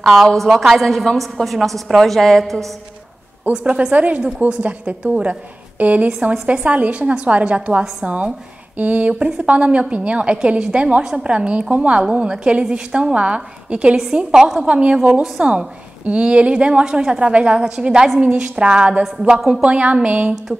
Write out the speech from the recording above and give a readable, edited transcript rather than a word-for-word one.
Aos locais onde vamos construir nossos projetos. Os professores do curso de arquitetura, eles são especialistas na sua área de atuação e o principal, na minha opinião, é que eles demonstram para mim, como aluna, que eles estão lá e que eles se importam com a minha evolução. E eles demonstram isso através das atividades ministradas, do acompanhamento.